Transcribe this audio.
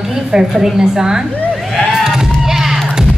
For putting this on. Yeah.